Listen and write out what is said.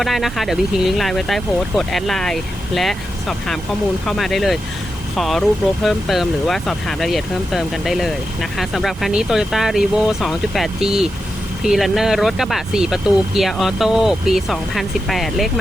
ได้นะคะ เดี๋ยวบีทิ้งลิงก์ไลน์ไว้ใต้โพสต์กด add ไลน์และสอบถามข้อมูลเข้ามาได้เลย ขอรูปรถเพิ่มเติมหรือว่าสอบถามรายละเอียดเพิ่มเติมกันได้เลยนะคะสำหรับคันนี้ Toyota Revo 2.8G Prerunner รถกระบะ 4 ประตูเกียร์ออโต้ปี 2018 เลข